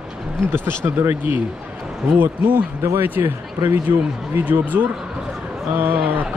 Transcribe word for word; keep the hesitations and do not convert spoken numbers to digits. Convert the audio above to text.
Ну, достаточно дорогие. Вот, ну, давайте проведем видеообзор.